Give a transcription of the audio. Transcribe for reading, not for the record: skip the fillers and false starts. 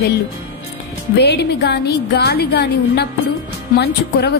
వెళ్ళు. వేడిమి గాని గాలి గాని ఉన్నప్పుడు మంచు కురవదు.